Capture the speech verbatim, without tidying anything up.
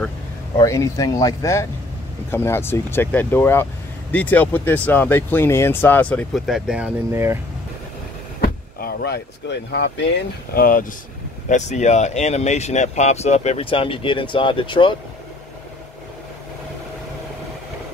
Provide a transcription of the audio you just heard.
Or anything like that. And coming out so you can check that door out. Detail put this, um, they clean the inside, so they put that down in there. All right, let's go ahead and hop in. Uh, just that's the uh, animation that pops up every time you get inside the truck.